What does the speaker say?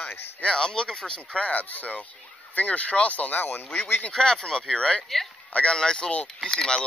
Nice. Yeah, I'm looking for some crabs, so fingers crossed on that one. We can crab from up here, right? Yeah. I got a nice little, you see my little.